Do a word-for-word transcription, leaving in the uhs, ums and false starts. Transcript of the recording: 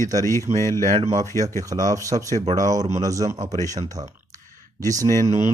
तारीख में land mafia के ख़िलाफ़ सबसे बड़ा और मुनज़्ज़म ऑपरेशन था, जिसने नून।